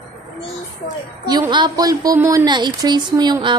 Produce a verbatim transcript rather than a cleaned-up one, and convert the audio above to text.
C for Yung apple po muna, i-trace mo yung apple.